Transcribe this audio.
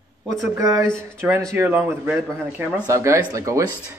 What's up, guys? Tyrannus here along with Red behind the camera. What's up, guys? Like always.